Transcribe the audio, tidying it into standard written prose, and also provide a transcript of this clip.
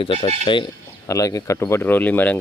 జత వచ్చాయి. అలాగే కట్టుబడి రోలి మేడం.